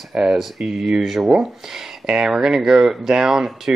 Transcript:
As usual. And we're going to go down to